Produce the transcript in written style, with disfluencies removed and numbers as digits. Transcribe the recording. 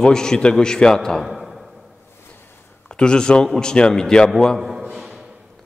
Tego świata, którzy są uczniami diabła.